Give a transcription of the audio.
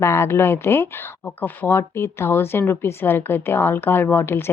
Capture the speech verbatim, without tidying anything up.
బ్యాగ్లో అయితే ఒక forty thousand rupees వరకు అయితే ఆల్కహాల్ బాటిల్స్.